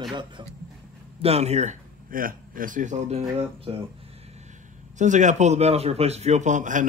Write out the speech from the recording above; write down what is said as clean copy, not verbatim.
Up down here. Yeah, see it's all dented up. So since I got to pull the battles to replace the fuel pump, I had